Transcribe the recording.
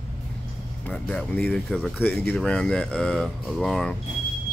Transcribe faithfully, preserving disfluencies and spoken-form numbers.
Not that one either, because I couldn't get around that uh, alarm.